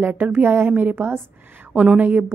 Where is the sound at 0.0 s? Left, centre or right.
Right.